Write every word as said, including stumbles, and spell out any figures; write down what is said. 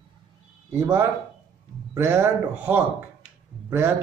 এবার Brad hog, Brad.